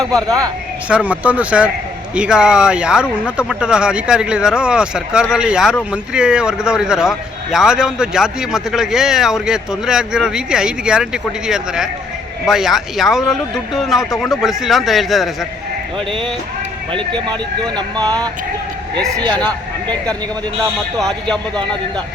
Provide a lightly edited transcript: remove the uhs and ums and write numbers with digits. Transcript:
ಆಗ್ಬಾರ್ದಾ? Sir, ಮತ್ತೊಂದು sir, ಈಗ ಯಾರು ಉನ್ನತ ಮಟ್ಟದ ಅಧಿಕಾರಿಗಳಿದ್ದಾರೋ, ಸರ್ಕಾರದಲ್ಲಿ ಯಾರು ಮಂತ್ರಿ ವರ್ಗದವರಿದ್ದಾರೋ, ಯಾವುದೇ ಒಂದು ಜಾತಿ ಮತಗಳಿಗೆ ಅವ್ರಿಗೆ ತೊಂದರೆ ಆಗದಿರೋ ರೀತಿ 5 ಗ್ಯಾರಂಟಿ ಕೊಟ್ಟಿದ್ದೀವಿ ಅಂತಾರೆ. ಯಾವುದ್ರಲ್ಲೂ ದುಡ್ಡು ನಾವು ತಗೊಂಡು ಬಳಸಿಲ್ಲ ಅಂತ ಹೇಳ್ತಾ ಇದ್ದಾರೆ ಸರ್. ನೋಡಿ, ಬಳಕೆ ಮಾಡಿದ್ದು ನಮ್ಮ SC ಹಣ, ಅಂಬೇಡ್ಕರ್ ನಿಗಮದಿಂದ ಮತ್ತು ಆದಿಜಾಂಬದ ಹಣದಿಂದ.